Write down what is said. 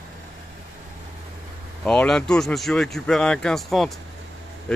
Alors linteau, je me suis récupéré un 15-30. Et